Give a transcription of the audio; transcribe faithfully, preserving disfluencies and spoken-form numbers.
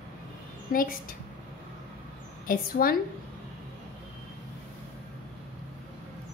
Next S one.